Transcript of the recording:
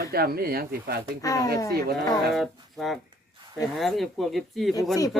จำมีหยังสิฝากถึงพี่น้อง FC บ่เนาะครับ ฝากไปหาไอ้พวก FC ผู้เพิ่น FC.